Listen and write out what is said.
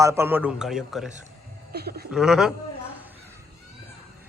બાળપણમાં ડુંગાળીઓ કરે છે.